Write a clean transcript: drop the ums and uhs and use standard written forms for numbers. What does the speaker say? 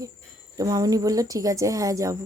তো মামুনি বললো ঠিক আছে, হ্যাঁ যাবো।